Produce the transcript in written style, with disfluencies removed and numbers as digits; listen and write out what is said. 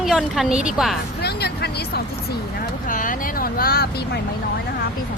ยนต์คันนี้ดีกว่า เครื่องยนต์คันนี้ 2.4 นะคะลูกค้า แน่นอนว่าปีใหม่ไม่น้อยนะคะ ปี